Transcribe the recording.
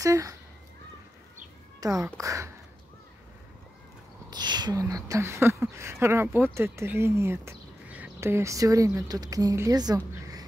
Так, что она там работает или нет? То я все время тут к ней лезу.